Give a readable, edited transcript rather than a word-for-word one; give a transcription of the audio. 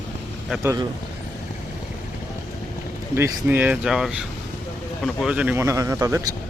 এত রিস্ক নিয়ে যাওয়ার কোনো প্রয়োজনই মনে হয় না তাদের।